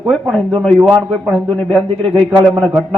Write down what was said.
કોઈ પણ હિન્દુનો યુવાન, કોઈ પણ હિન્દુની બેન દીકરી, ગઈકાલે મને ઘટના.